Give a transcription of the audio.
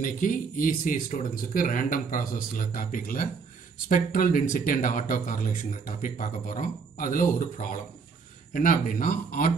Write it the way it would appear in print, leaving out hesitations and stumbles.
இன்னைக்கு இசி ஸ்டூடெண்ட்ஸுக்கு ரேண்டம் ப்ராசஸில் டாப்பிக்கில் spectral density and auto correlation topic பார்க்க போகிறோம். அதில் ஒரு ப்ராப்ளம் என்ன அப்படின்னா,